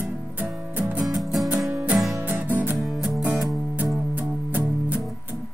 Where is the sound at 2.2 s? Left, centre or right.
Right.